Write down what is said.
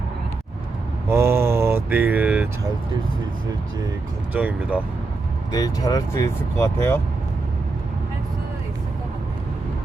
내일 잘 뛸 수 있을지 걱정입니다. 내일 잘할 수 있을 것 같아요? 할 수 있을 것 같아요.